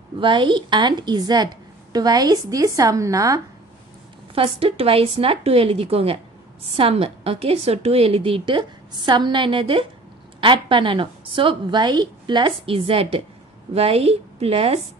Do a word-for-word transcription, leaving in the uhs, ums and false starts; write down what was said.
Y and Z twice the சம்னா first ட்வைஸ்னா two எழுதிக்கோங்க some. Okay, so two எழுதிட்டு சம்னா என்னது? Add பண்ணணும். So Y plus Z, Y plus.